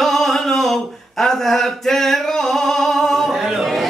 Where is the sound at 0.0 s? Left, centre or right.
Centre.